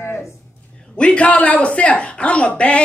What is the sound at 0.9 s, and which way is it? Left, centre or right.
Speech, left.